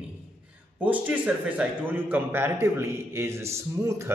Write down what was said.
Posterior surface, I told you, comparatively is smoother.